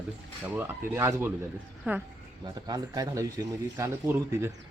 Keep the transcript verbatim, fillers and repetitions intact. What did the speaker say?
त्यामुळं त्यांनी आज बोलवलेलं. हा. मग आता काल काय झाला विषय, म्हणजे काल पोरं होती ग.